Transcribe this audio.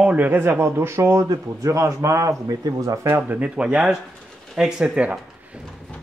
Le réservoir d'eau chaude pour du rangement, vous mettez vos affaires de nettoyage, etc.